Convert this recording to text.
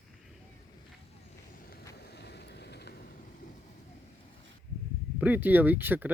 ಪ್ರೀತಿಯ ವೀಕ್ಷಕರೇ.